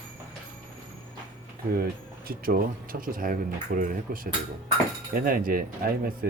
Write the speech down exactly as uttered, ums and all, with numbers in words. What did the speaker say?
그 뒤쪽 척추 자유근도 고려를 해보셔야 되고, 옛날에 이제 IMS.